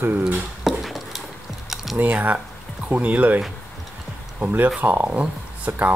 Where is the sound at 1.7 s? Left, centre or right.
Centre.